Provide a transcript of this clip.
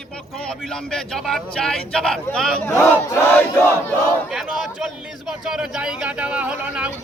পক্ষ অবিলম্বে জবাব চাই, জবাব দাও। কেন 40 বছর জায়গা দেওয়া হলো না?